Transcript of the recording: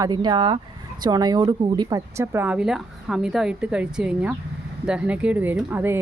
അതിൻ്റെ ആ ചുണയോട് കൂടി പച്ച പ്ലാവില അമിതമായിട്ട് കഴിച്ചു കഴിഞ്ഞാൽ ദഹനക്കേട് വരും. അത്.